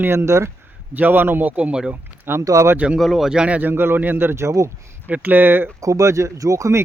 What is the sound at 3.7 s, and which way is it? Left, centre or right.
Speech, right.